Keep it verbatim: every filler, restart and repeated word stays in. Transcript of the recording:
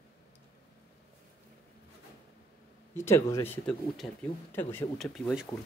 I czego żeś się tego uczepił? Czego się uczepiłeś, kur...